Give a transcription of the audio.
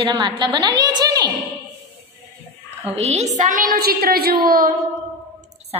માટલા બનાવ્યા છે ને? હવે સામેનું ચિત્ર જુઓ.